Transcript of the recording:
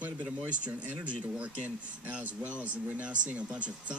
Quite a bit of moisture and energy to work in, as well as we're now seeing a bunch of thunder.